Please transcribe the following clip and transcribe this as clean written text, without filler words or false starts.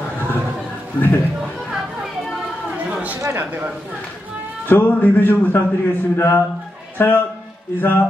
네. 시간이 안 돼가지고. 좋은 리뷰 좀 부탁드리겠습니다. 차렷 인사.